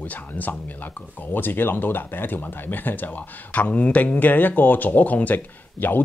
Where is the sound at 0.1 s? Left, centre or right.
Left.